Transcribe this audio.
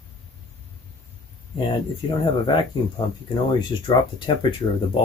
And if you don't have a vacuum pump, you can always just drop the temperature of the